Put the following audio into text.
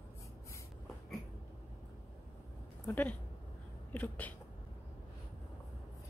이거를 이렇게.